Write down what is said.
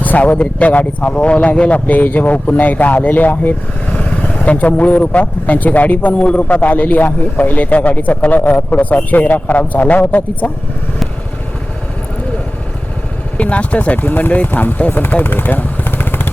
सावधरित्या गाडी चालवावं लागेल. आपले एजे भाऊ पुन्हा एकदा आलेले आहेत त्यांच्या मूळ रूपात. त्यांची गाडी पण मूळ रूपात आलेली आहे. पहिले त्या गाडीचा कलर, थोडासा चेहरा खराब झाला होता तिचा. नाश्त्यासाठी मंडळी थांबताय, पण काय भेटेना.